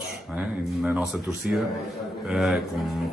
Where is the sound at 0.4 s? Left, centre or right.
Centre.